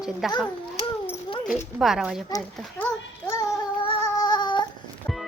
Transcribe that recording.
10 ते 12 वाजेपर्यंत.